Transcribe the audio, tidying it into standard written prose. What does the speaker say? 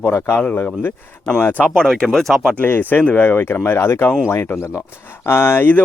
போகிற கால்களை வந்து நம்ம சாப்பாடு வைக்கும்போது சாப்பாட்டிலேயே சேர்ந்து வேக வைக்கிற மாதிரி அதுக்காகவும் வாங்கிட்டு வந்திருந்தோம். இது.